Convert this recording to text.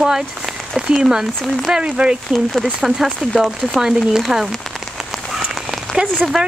Quite a few months. We're very, very keen for this fantastic dog to find a new home. Kez is a very